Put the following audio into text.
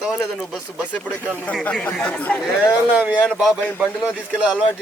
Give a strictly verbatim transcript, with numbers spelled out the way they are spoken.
లేదా నువ్వు bus bus ఎప్పుడు ఎక్కాలి నువ్వు? ఏమన్నా మీ ఆయన బాబా బండిలో తీసుకెళ్ళి అలవాటు.